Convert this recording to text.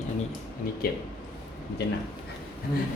อันนี้เก็บ มันจะหนัก